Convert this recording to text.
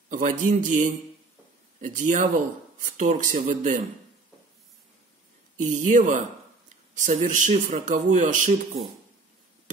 В один день дьявол вторгся в Эдем. И Ева, совершив роковую ошибку,